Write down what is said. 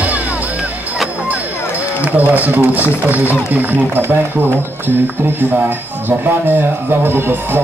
I to właśnie był 360 flip na banku, czyli triki na żądanie, zawody bez.